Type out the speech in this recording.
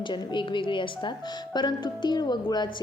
वेगवेगळे असतात, परंतु तीळ व गुळाचे.